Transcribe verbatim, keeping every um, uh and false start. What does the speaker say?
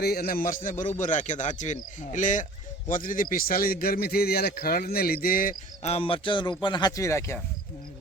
અને મરચને બરોબર રાખ્યા હતા હાચવીને. એટલે પોત્રીસથી પિસ્તાલીસ ગરમીથી ત્યારે ખડને લીધે આ મરચાં રોપાને હાચવી રાખ્યા.